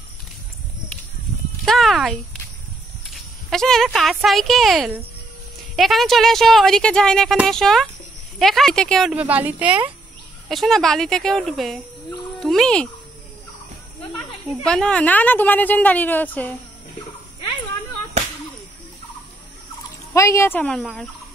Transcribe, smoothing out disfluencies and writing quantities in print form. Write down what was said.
তাই এসো, এটা কার সাইকেল? এখানে চলে এসো, ওদিকে যায় না, এখানে এসো। এখানে কে উঠবে? বালিতে এসো না, বালিতে কে উঠবে? তুমি উঠবা না? না না, তোমাদের জন্য দাঁড়িয়ে রয়েছে। হয়ে গিয়েছে আমার মার।